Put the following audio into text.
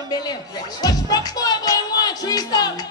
Billion. Watch broke boy going one threesome.